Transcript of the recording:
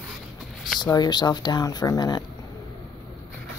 Slow yourself down for a minute.